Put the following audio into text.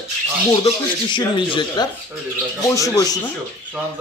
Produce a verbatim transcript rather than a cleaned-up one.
Burada kuş düşürmeyecekler. Öyle bir rakam, öyle bir Boşu boşuna. kuş yok. Şu an.